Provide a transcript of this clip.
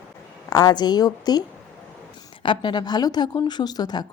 আজ এই অবধি। আপনারা ভালো থাকুন, সুস্থ থাকুন।